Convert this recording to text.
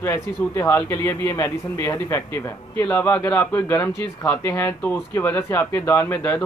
तो ऐसी सूरत हाल के लिए भी ये मेडिसिन बेहद इफेक्टिव है। इसके अलावा अगर आप कोई गर्म चीज़ खाते हैं तो उसकी वजह से आपके दांत में दर्द।